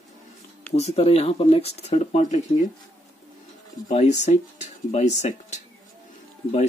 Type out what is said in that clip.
उसी तरह यहाँ पर next third point लिखेंगे, बाइसेक्ट बाइसेक्ट।